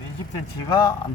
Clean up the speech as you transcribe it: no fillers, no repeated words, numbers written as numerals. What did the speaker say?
20cm가 안